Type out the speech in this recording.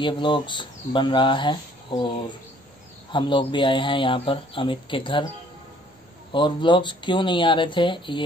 ये व्लॉग्स बन रहा है और हम लोग भी आए हैं यहाँ पर अमित के घर। और व्लॉग्स क्यों नहीं आ रहे थे ये।